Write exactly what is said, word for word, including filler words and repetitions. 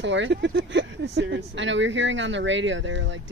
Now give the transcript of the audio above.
Fourth. Seriously. I know we were hearing on the radio they were like.